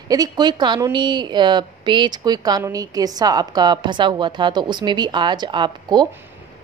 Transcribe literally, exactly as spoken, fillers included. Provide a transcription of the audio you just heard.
यदि कोई कानूनी पेच, कोई कानूनी केसा आपका फंसा हुआ था तो उसमें भी आज आपको।